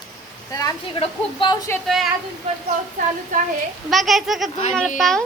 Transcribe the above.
तर आमच्या इकडं खूप पाऊस येतोय, अजून पण पाऊस चालूच आहे. बघायचं का तुम्हाला पाऊस?